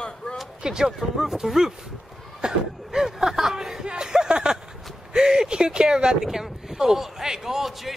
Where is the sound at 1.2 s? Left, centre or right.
Centre.